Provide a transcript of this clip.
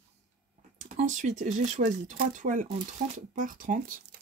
Ensuite, j'ai choisi trois toiles en 30 par 30.